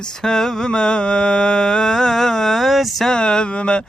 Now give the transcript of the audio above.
Sevme, sevme.